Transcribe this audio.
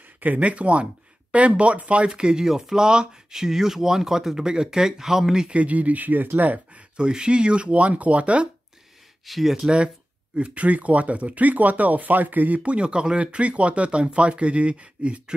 Okay, next one. Pam bought 5 kg of flour. She used 1 quarter to bake a cake. How many kg did she has left? So if she used 1 quarter, she has left with 3 quarters. So 3 quarter of 5 kg, put in your calculator, 3 quarter times 5 kg is